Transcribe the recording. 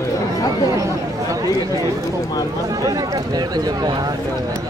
ठीक है।